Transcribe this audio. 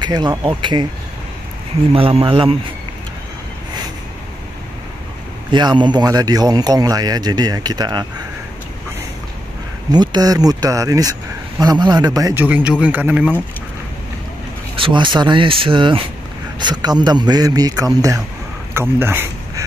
Oke lah, oke. Ini malam-malam. Ya, mumpung ada di Hong Kong lah ya. Jadi ya kita muter-muter. Ini malam-malam ada banyak jogging-jogging karena memang suasananya se calm down, very calm down, calm down.